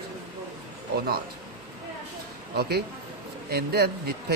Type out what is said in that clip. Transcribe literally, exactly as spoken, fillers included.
or not. Okay, and then 你。